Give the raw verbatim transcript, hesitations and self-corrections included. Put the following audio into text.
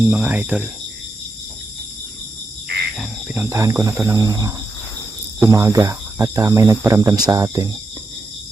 Mga idol. Yan, pinuntahan ko na to ng umaga at ah, may nagparamdam sa atin.